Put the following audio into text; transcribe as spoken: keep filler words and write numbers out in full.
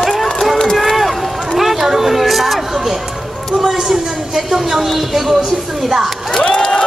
저는 국민 여러분의 마음속에 꿈을 심는 대통령이 되고 싶습니다.